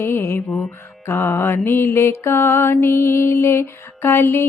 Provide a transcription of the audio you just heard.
కానిలే కానీలే కలి.